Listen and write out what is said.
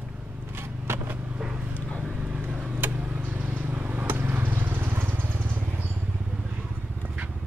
(no speech)